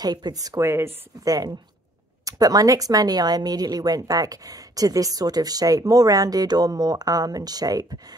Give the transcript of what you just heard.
Tapered squares then. But my next mani, I immediately went back to this sort of shape, more rounded or more almond shape.